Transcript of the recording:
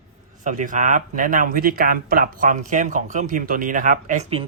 สวัสดีครับ แนะนำวิธีการปรับความเข้มของเครื่องพิมพ์ตัวนี้นะครับ Xprinter.